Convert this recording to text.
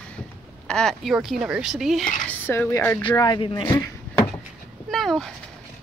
At York University, so we are driving there now.